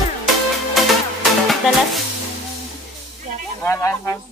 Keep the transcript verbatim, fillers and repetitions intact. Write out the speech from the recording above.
Dalas.